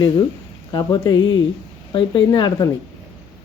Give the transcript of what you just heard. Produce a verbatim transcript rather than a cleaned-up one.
లేదు, కాకపోతే ఈ పై పైనే ఆడుతున్నాయి.